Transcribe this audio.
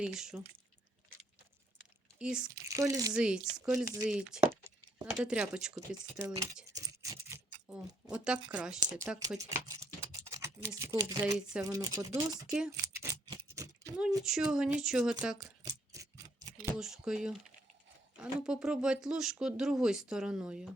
Кришу. І скользить, скользить. Надо тряпочку підстелити. О, отак краще. Так хоч не сковзається воно по доски. Ну, нічого, нічого так ложкою. А ну, попробувати ложку другою стороною.